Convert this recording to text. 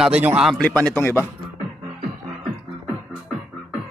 Natin yung amplify nitong iba.